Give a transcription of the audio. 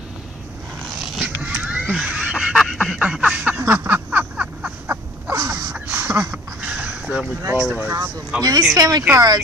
Family car rides. Yeah, these family car rides.